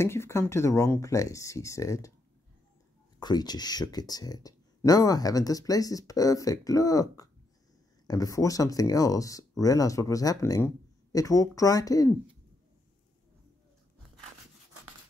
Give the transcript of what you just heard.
Think you've come to the wrong place," he said. The creature shook its head. "No, I haven't. This place is perfect. Look." And before something else realized what was happening, it walked right in.